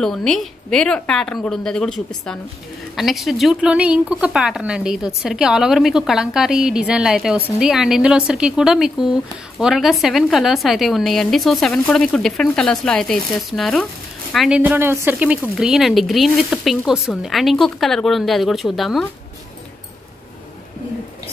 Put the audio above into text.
లోని వేరే ప్యాటర్న్ కూడా ఉంది, అది కూడా చూపిస్తాను. అండ్ నెక్స్ట్ జూట్లోనే ఇంకొక ప్యాటర్న్ అండి. ఇది వచ్చేసరికి ఆల్ ఓవర్ మీకు కలంకారీ డిజైన్లో అయితే వస్తుంది. అండ్ ఇందులో వచ్చేసరికి కూడా మీకు ఓవరాల్గా 7 కలర్స్ అయితే ఉన్నాయండి. సో 7 కూడా మీకు డిఫరెంట్ కలర్స్లో అయితే ఇచ్చేస్తున్నారు. అండ్ ఇందులోనే వచ్చేసరికి మీకు గ్రీన్ అండి, green with pink వస్తుంది. అండ్ ఇంకొక కలర్ కూడా ఉంది, అది కూడా చూద్దాము.